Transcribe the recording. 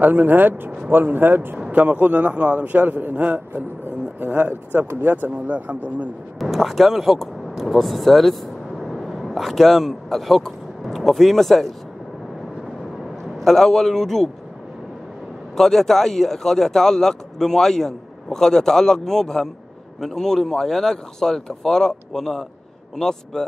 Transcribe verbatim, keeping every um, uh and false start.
المنهاج، والمنهاج كما قلنا نحن على مشارف الإنهاء إنهاء الكتاب كلية ولله الحمد والمنة. أحكام الحكم، الفصل الثالث أحكام الحكم، وفيه مسائل. الأول الوجوب، قد يتعي... قد يتعلق بمعين وقد يتعلق بمبهم من أمور معينة كخصال الكفارة ونصب.